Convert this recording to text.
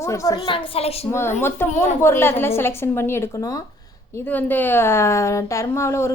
3 பொருள் நாங்கள் செலெக்ஷன். மொத்தம் 3 பொருள் அதில் செலெக்ஷன் பண்ணி எடுக்கணும். இது வந்து டர்மாவில் ஒரு.